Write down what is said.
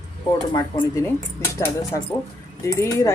Powder ಮಾಡ್ಕೊಂಡಿದ್ದೀನಿ. ಇಷ್ಟಾದರೆ ಸಾಕು. ದಿಢೀರಾಗಿ.